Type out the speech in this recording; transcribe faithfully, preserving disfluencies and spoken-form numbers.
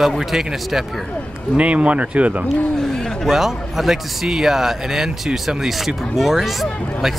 But we're taking a step here. Name one or two of them. Well, I'd like to see uh, an end to some of these stupid wars. I'd like to